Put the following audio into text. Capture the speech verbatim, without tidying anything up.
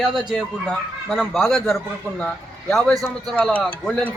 మర్యాద చేయకుండా మనం బాగా జరుపుకున్న యాభై సంవత్సరాల గోల్డెన్.